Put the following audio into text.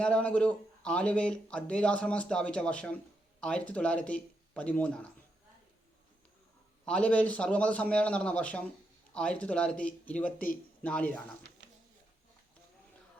ശ്രീനാരായണ ഗുരു ആലുവയിൽ അദ്വൈതാശ്രമം സ്ഥാപിച്ച വർഷം 1913. ആലുവയിൽ സർവമത സമ്മേളനം നടന്ന വർഷം 1924.